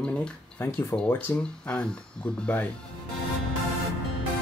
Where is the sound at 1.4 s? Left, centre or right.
Centre.